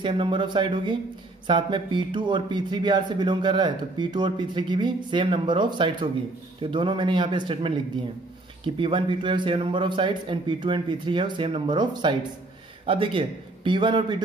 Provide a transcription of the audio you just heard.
Same number of side होगी, साथ में P2 और P3 भी R से बिलोंग कर रहा है तो P2 और P3 की भी same number of sides होगी। तो ये दोनों मैंने यहाँ पे स्टेटमेंट लिख दिए हैं कि P1 P2 have same number of sides and P2 and P3 have same number of sides. अब देखिए P1 और P2।